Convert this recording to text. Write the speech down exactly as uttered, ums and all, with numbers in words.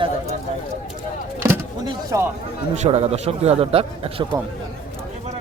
উনিশশো। উনিশশো টাকা দর্শক, দুই হাজার টাকা, একশো কম।